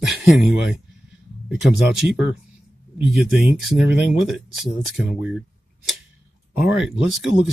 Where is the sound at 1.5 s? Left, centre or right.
Centre.